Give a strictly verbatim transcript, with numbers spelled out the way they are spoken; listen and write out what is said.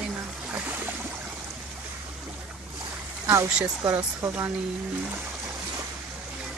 A už je skoro schovaný.